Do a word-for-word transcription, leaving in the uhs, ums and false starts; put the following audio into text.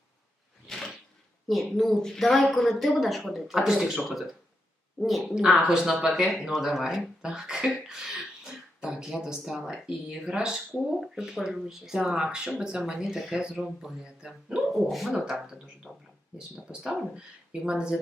Ні, ну давай, коли ти будеш ходити. А ти ж тільки що ходив? Ні, ну, А, хоч навпаки? Ну, давай. Так. Так, я достала іграшку. Щоб кожному щастило. Так, що би це мені таке зробити? Ну, о, в мене отак буде дуже добре. Я сюди поставлю. І в мене.